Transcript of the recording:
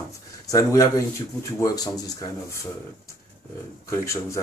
Then we are going to put to work on this kind of collection.